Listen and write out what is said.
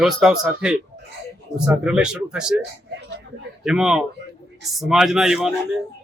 વ્યવસ્થાઓ સાથે છાત્રાલય શરૂ થશે, જેમાં સમાજના યુવાનોને.